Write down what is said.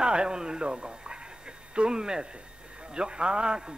है उन लोगों को तुम में से जो आंख।